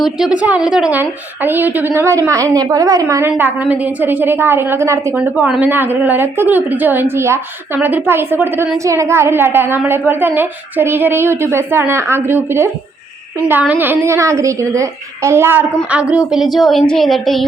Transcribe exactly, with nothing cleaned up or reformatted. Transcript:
YouTube channel തുടങ്ങാൻ അല്ലെങ്കിൽ യൂട്യൂബിൽ നിന്ന് വരുമാനം, എന്നെപ്പോലെ വരുമാനം ഉണ്ടാക്കണം, എന്തെങ്കിലും ചെറിയ ചെറിയ കാര്യങ്ങളൊക്കെ നടത്തിക്കൊണ്ട് പോകണമെന്ന് ആഗ്രഹമുള്ളവരൊക്കെ ഗ്രൂപ്പിൽ ജോയിൻ ചെയ്യുക. നമ്മളതിൽ പൈസ കൊടുത്തിട്ടൊന്നും ചെയ്യണ കാര്യമില്ല കേട്ടോ. നമ്മളെപ്പോലെ തന്നെ ചെറിയ ചെറിയ യൂട്യൂബേഴ്സാണ് ആ ഗ്രൂപ്പിൽ ഉണ്ടാവണം ഞാൻ എന്ന് ഞാൻ ആഗ്രഹിക്കുന്നത്. എല്ലാവർക്കും ആ ഗ്രൂപ്പിൽ ജോയിൻ ചെയ്തിട്ട്.